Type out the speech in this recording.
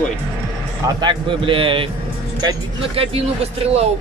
А так бы, бля, на кабину бы стрела.